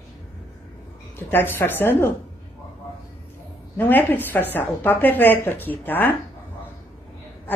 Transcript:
Tu tá disfarçando? Não é pra disfarçar, o papo é reto aqui, tá?